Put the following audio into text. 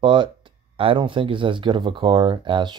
But I don't think it's as good of a car as